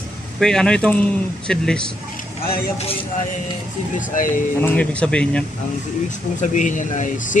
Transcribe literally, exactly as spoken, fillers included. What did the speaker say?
Pe, ano itong seedless? Ay, yan po yung ay, seedless ay... Anong ibig sabihin niyan? Ang ibig pong sabihin niyan ay.